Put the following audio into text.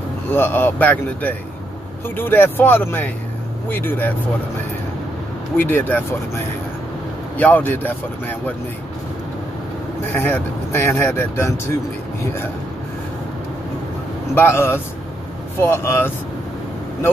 Back in the day. Who do that for the man? We do that for the man. We did that for the man. Y'all did that for the man, wasn't me. The man had that done to me. Yeah. By us, for us.